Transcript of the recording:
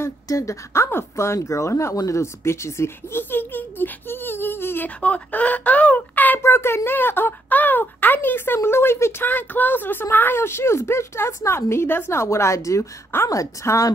I'm a fun girl. I'm not one of those bitches who, oh, I broke a nail. Oh, I need some Louis Vuitton clothes or some high shoes. Bitch, that's not me. That's not what I do. I'm a